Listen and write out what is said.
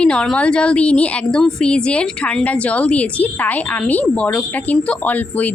Normal জল দিইনি, একদম ফ্রিজের ঠান্ডা জল দিয়েছি, তাই আমি বরফটা কিন্তু অল্পই।